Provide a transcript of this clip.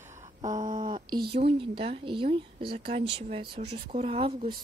Июнь, да, июнь заканчивается, уже скоро август.